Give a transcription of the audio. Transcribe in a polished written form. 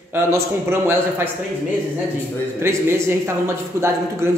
Nós compramos ela já faz 3 meses, né, Dinho? 3 meses. 3 meses e a gente tava numa dificuldade muito grande.